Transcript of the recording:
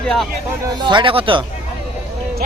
ছয়টা কত?